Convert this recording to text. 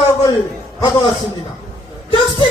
을 받아왔습니다. Just.